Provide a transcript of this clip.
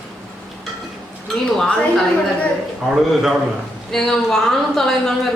மீன் வாழும் தலையும் தான் இருக்கு. அவ்வளோதான் சாப்பிடலாம். எங்க வாழும் தலையும் தாங்க.